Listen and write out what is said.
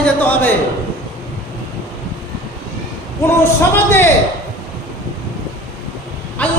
যেতে হবে। কোন সমাজে।